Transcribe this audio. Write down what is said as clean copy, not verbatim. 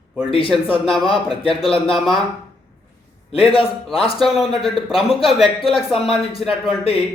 Politicians అందామా, ప్రత్యర్థులు అందామా, లేదా రాష్ట్రంలో ఉన్నటువంటి ప్రముఖ వ్యక్తులకు సంబంధించినటువంటి.